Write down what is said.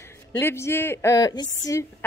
L'évier ici.